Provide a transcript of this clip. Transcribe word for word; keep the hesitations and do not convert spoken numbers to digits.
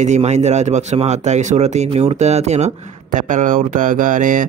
ඉතින් මහින්ද රාජපක්ෂ මහතාගේ සුරතින් විවෘත වෙලා තියෙනවා තැපැල් කෞතුකාගාරය.